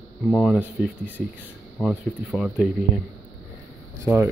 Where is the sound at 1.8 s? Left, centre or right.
Centre.